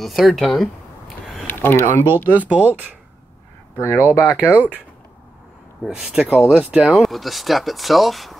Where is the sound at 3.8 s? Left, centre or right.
Left.